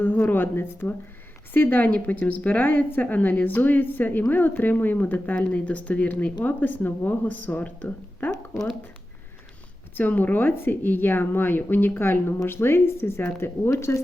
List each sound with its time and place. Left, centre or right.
0.0 s a woman's voice: left
9.9 s speech: left
13.4 s speech: left